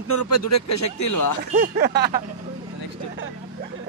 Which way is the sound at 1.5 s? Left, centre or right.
Centre.